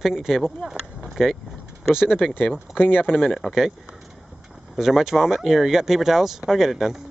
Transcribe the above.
Picnic table. Yeah. Okay. Go sit in the picnic table. Clean you up in a minute, okay? Is there much vomit? Here, you got paper towels? I'll get it done.